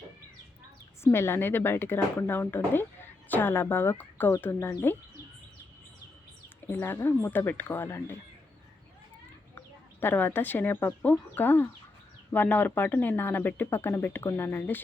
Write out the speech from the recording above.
Smell అనేది బయటికి రాకుండా ఉంటుంది. చాలా బాగా కుక్ అవుతుందండి. ఇలాగా మూత పెట్టుకోవాలండి. తర్వాత శనగపప్పు ఒక 1 అవర్ పాటు నేను నానబెట్టి పక్కన పెట్టుకున్నానండి.